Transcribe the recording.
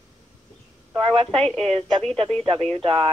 So our website is www.